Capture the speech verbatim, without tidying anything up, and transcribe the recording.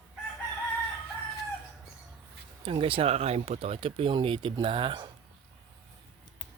Yan guys, nakakain po to. Ito po yung native na.